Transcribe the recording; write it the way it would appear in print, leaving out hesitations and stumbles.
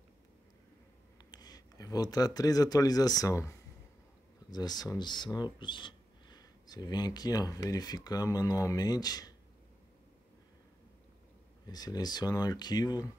Vai voltar três atualizações. Atualização de software. Você vem aqui, ó, verificar manualmente. E seleciona o arquivo.